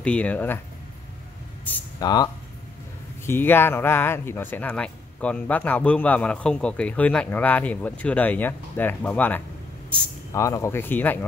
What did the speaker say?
Này nữa này. Đó, khí ga nó ra ấy, thì nó sẽ là lạnh. Còn bác nào bơm vào mà nó không có cái hơi lạnh nó ra thì vẫn chưa đầy nhá. Đây này, bấm vào này. Đó, nó có cái khí lạnh nó.